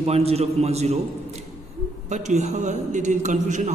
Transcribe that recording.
Point 0, 0, but you have a little confusion.